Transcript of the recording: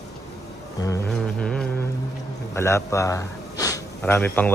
Wala pa. Marami pang.